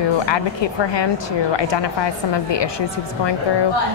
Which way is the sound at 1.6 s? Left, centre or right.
Left.